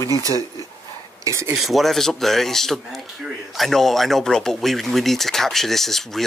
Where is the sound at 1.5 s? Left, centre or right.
Centre.